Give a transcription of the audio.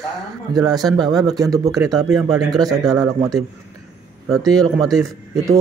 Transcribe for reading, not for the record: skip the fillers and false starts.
Penjelasan bahwa bagian tubuh kereta api yang paling keras adalah lokomotif. Berarti lokomotif itu.